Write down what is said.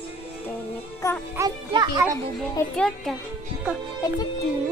Kita bubong. Itu.